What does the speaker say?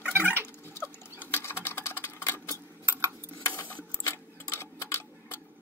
(no speech)